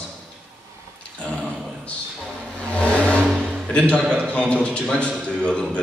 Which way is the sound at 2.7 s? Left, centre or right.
Left.